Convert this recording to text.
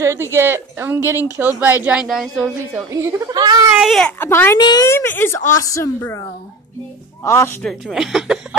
I'm getting killed by a giant dinosaur. Please help me. Hi, my name is Awesome Bro. Ostrich Man.